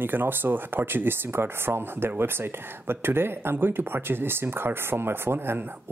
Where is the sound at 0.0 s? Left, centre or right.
Right.